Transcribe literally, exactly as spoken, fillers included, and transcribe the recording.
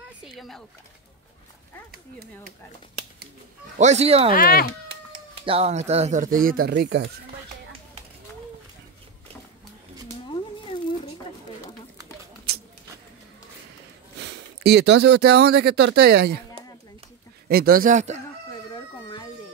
Ah, sí, yo me hago cargo. Ah, sí, yo me hago cargo. Hoy sí ya van, ya van a estar las tortillitas ricas. No, mira, muy ricas, pero ajá. ¿Y entonces usted a dónde es que tortilla? Allá en la planchita. Entonces hasta... Nos quebró el comal de...